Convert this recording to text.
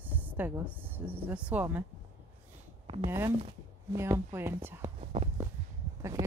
Z tego, ze słomy. Nie wiem, nie mam pojęcia. Tak.